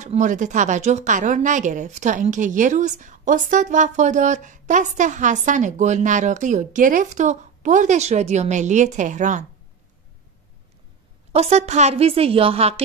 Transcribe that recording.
مورد توجه قرار نگرفت تا اینکه یه روز استاد وفادار دست حسن گلنراقی رو گرفت و بردش رادیو ملی تهران. استاد پرویز یاحقی.